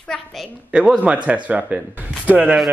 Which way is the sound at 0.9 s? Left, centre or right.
Right.